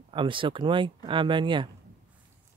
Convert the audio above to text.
I'm Silken Way, and then yeah.